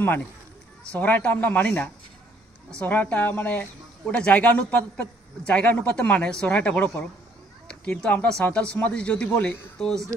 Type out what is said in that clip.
মানি, সহরাইটা আমরা মানি না। সহরাইটা মানে ওটা জায়গা অনুপাতে মানে সহরাইটা বড় পরব। কিন্তু আমরা সাঁওতাল সমাজে যদি বলি তো।